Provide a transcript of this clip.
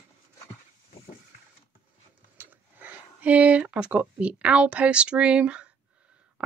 Here I've got the owl post room.